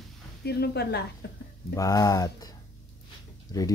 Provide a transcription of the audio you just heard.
तिर्नु पर्ला। भात रेडी।